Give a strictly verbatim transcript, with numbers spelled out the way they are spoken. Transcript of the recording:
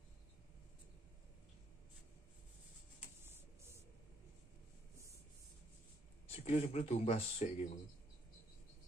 Sikile sing bener diumbah sik iki.